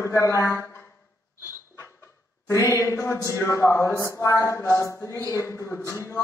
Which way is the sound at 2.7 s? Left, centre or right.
Left.